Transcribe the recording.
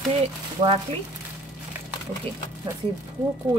Se broccoli. Ok, sa se bwokoli.